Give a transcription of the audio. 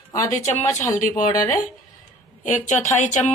आधे चम्मच हल्दी पाउडर है, 1/4 चम्मच।